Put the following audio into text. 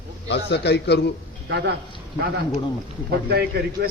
असं काही करू. दादा, दादा, फक्त एक रिक्वेस्ट.